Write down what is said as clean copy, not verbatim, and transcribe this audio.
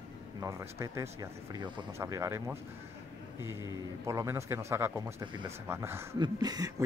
Nos respete, si hace frío pues nos abrigaremos y por lo menos que nos haga como este fin de semana.